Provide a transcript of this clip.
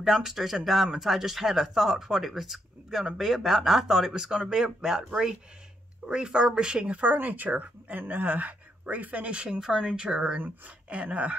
Dumpsters and Diamonds. I just had a thought what it was going to be about, and I thought it was going to be about refurbishing furniture and refinishing furniture and